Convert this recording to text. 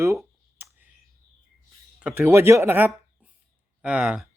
ก็ถือว่าเยอะนะครับ